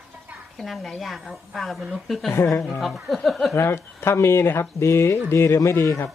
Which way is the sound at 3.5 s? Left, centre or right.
Left.